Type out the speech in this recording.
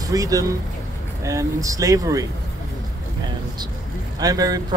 Freedom and in slavery. And I'm very proud.